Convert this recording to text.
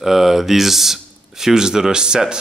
These fuses that are set